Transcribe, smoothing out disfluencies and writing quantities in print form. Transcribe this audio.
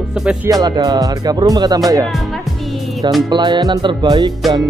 Spesial ada harga promo kata Mbak ya? Ya, pasti. Dan pelayanan terbaik dan